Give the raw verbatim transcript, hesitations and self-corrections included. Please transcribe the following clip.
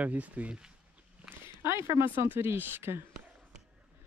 Visto isso. A informação turística.